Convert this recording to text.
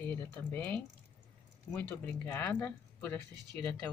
Também. Muito obrigada por assistir até o